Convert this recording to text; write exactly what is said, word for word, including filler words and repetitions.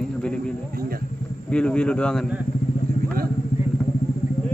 Bilu-bilu. Bilu-bilu doangan.